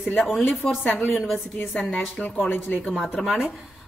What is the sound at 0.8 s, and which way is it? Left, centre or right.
Speech, left.